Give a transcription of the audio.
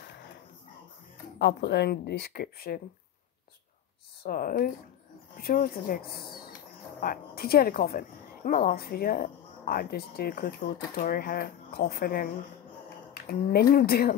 I'll put that in the description. So, which one is the next? Alright, teach you how to coffin. In my last video, I just did a quick little tutorial how to coffin and a manual down.